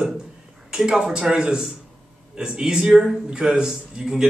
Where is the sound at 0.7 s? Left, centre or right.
Centre.